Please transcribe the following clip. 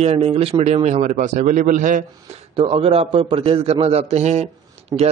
And English medium में हमारे पास available है। तो अगर आप परचेज़ करना चाहते हैं।